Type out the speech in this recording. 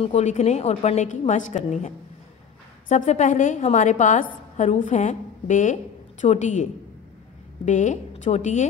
उनको लिखने और पढ़ने की मश्क करनी है। सबसे पहले हमारे पास हरूफ हैं बे छोटी ए, बे छोटी ए।